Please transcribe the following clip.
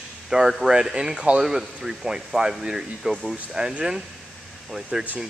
Dark red in color with a 3.5 liter EcoBoost engine. Only 13.